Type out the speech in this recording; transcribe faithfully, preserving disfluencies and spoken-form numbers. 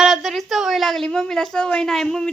मला तरी सवय लागली, मम्मीला सवय नाही. मम्मी.